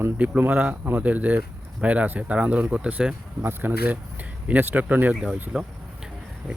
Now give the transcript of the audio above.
ডিপ্লোমারা আমাদের যে ভাইরা আছে তারা আন্দোলন করতেছে। মাঝখানে যে ইনস্ট্রাক্টর নিয়োগ দেওয়া হয়েছিল।